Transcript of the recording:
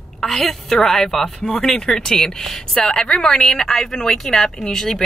I thrive off morning routine. So every morning I've been waking up and usually